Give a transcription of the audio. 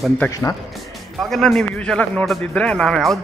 ಬಂದ ತಕ್ಷಣ. ಆಗ ನೀವು ಯೂಶಲಾಗಿ ನೋಡೋದಿದ್ರೆ ನಾನು ಯಾವ್ದು.